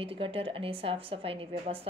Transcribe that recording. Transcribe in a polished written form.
ગટર અને સાફ સફાઈની વ્યવસ્થા.